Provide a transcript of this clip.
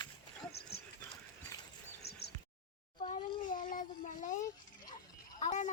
பாருங்க, ஏழாவது மலை.